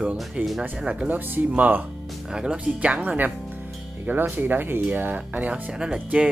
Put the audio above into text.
Thì nó sẽ là cái lớp xi mờ, cái lớp xi trắng thôi anh em. Thì cái lớp xi đấy thì anh em sẽ rất là chê.